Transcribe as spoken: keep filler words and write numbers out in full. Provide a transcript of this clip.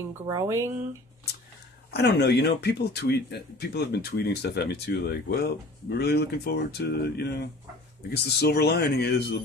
Growing? I don't know. You know, people tweet, people have been tweeting stuff at me too, like, well, we're really looking forward to, you know, I guess the silver lining is there'll